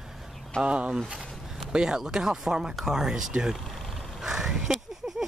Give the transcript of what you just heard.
But yeah, look at how far my car is, dude.